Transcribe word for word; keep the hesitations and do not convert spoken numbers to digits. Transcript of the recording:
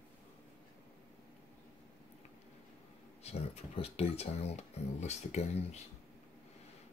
So if we press detailed, it'll list the games.